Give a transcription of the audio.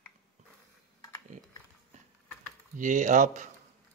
ये आप।